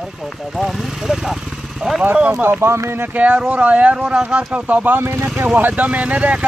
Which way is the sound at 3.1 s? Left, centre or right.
Right.